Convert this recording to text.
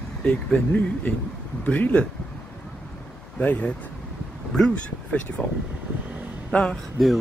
Ik ben nu in Brielle bij het Blues Festival. Dag. Deel.